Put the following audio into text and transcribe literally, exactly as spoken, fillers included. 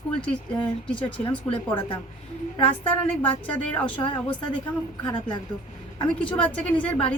School teacher ছিলাম, স্কুলে পড়াতাম। রাস্তার অনেক বাচ্চাদের অসহায় অবস্থা দেখে আমার খুব খারাপ লাগতো। আমি কিছু বাচ্চাকে নিজের বাড়ি।